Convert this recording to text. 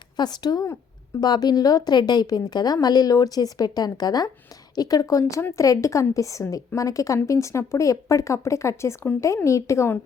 First బాబిన్లో thread అయిపోయింది కదా, మళ్ళీ లోడ్ చేసి పెట్టాను కదా. ఇక్కడ కొంచెం థ్రెడ్ కనిపిస్తుంది మనకి. కనిపించినప్పుడు ఎప్పటికప్పుడే కట్ చేసుకుంటే నీట్గా ఉంటుంది.